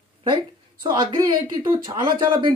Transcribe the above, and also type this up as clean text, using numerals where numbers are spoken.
Right? So agri 82 చాలా చాలా.